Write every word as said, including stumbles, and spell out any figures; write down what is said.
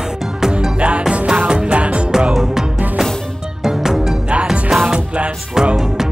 That's how plants grow. That's how plants grow.